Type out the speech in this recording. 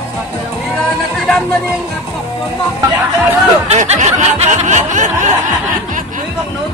Na cidam na ding.